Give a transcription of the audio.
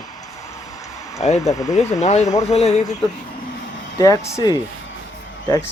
এই দেখো, দেখেছি না, এই মোটর সাইকেল গেছি তো ট্যাক্সি।